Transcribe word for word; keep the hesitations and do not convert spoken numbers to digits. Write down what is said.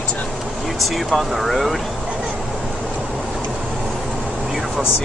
YouTube on the road. Beautiful.